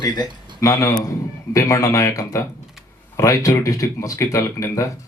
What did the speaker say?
ಇದೆ. ನಾನು ಭೀಮಣ್ಣ ನಾಯಕ್ ಅಂತ, ರಾಯಚೂರು ಡಿಸ್ಟಿಕ್ ಮಸ್ಕಿ ತಾಲೂಕಿನಿಂದ.